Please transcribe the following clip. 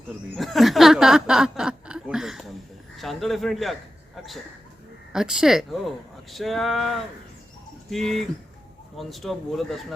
उत्तर देईल. तुला काय वाटतं? कोण जास्त शांत आहे? शांत डेफिनेटली अक्षय. अक्षय. हो, अक्षया ती नॉनस्टॉप बोलत असणार.